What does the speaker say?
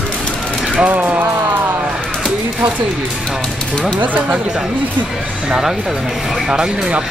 아, 이 학생이 몰라? 나락이다. 나락이다 그냥. 나락인데 그냥.